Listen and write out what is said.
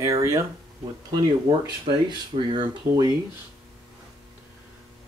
Area with plenty of workspace for your employees.